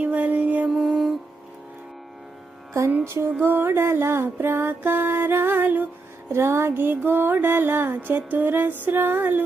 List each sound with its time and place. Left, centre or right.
0.0 s music: right
0.7 s music: centre
3.0 s music: right
6.3 s music: right